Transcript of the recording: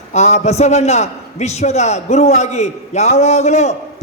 ಆ ಬಸವಣ್ಣ ವಿಶ್ವದ ಗುರುವಾಗಿ ಯಾವಾಗಲೂ.